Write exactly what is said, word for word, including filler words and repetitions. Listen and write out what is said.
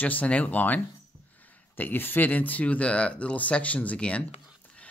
Just an outline that you fit into the little sections again.